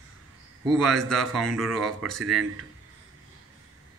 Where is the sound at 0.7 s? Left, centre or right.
Centre.